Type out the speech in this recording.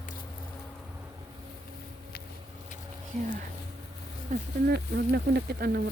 Yeah. Ano, wag na ko nakita na.